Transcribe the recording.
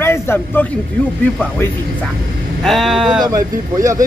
I'm talking to you people are waving, sir. Those are my people. Yeah, thank.